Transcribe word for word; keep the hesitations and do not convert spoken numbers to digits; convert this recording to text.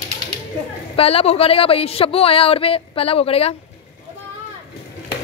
पहला बॉल करेगा भाई शब्बो आया और पे पहला बॉल करेगा।